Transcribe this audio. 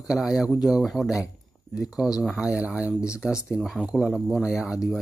Kale ayaa ku jawaab, wuxuu dhahay, "Because," maxaa yeelay, "I am disgusting," waxaan ku lalaboonayaa, "at your.